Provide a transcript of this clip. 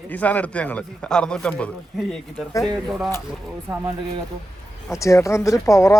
ഈ സാധനം എടുത്ത് ഞങ്ങള് 650. थोड़ा सामान लगेगा तो. ആ ചേട്ടൻ എന്തൊരു പവറാ.